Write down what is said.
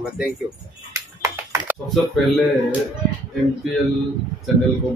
Thank you. सबसे पहले MPL channel को।